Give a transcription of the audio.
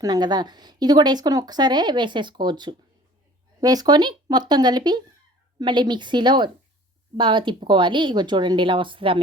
కదా, ఇది కూడా వేసుకొని ఒకసారే వేసేసుకోవచ్చు. వేసుకొని మొత్తం కలిపి మళ్ళీ మిక్సీలో బాగా తిప్పుకోవాలి. ఇగో చూడండి ఇలా వస్తుంది.